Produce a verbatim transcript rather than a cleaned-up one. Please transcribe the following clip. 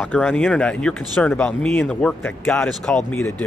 On the internet, and you're concerned about me and the work that God has called me to do.